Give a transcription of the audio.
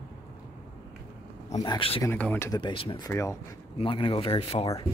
I'm actually going to go into the basement for you all. I'm not going to go very far.